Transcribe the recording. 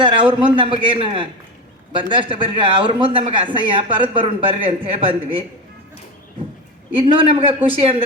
ಅವ್ರ ಮುಂದೆ ನಮಗೇನು ಬಂದಷ್ಟು ಬರ್ರಿ, ಅವ್ರ ಮುಂದೆ ನಮಗೆ ಅಸಹ್ಯ, ಬರದ್ ಬರೋಣ ಬರ್ರಿ ಅಂತ ಹೇಳಿ ಬಂದ್ವಿ. ಇನ್ನೂ ನಮ್ಗೆ ಖುಷಿ ಅಂದ್ರೆ.